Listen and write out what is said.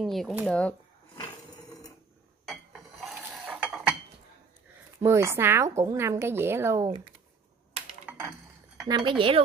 Gì cũng được. 16 cũng 5 cái dĩa luôn. 5 cái dĩa luôn.